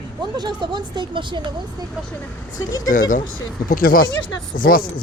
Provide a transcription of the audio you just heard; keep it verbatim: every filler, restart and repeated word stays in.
Вон, пожалуйста, вон стоїть машина, вон стоїть машина. Сходіть до тих Стоять, да? машин. Ну, поки з вас, Конечно. з вас.